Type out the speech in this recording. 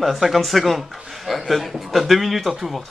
À 50 secondes. Ouais, T'as 2 minutes en tout pour.